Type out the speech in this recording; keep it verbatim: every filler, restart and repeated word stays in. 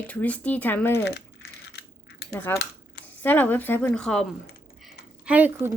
Electricity Timer นะครับสำหรับเว็บไซต์บนคอม ให้คุณ